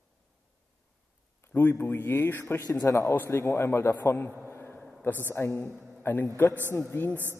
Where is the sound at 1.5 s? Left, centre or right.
Left.